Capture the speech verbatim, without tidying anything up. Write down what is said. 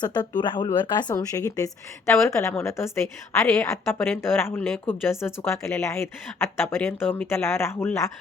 सतत तू राहुलवर का संशय घेतेस? त्यावर कला म्हणत असते, अरे आत्तापर्यंत राहुलने खूप जास्त चुका केलेल्या आहेत. आत्तापर्यंत मी त्याला राहुलला.